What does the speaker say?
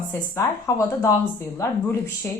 Sesler havada daha hızlı yayılırlar. Böyle bir şey.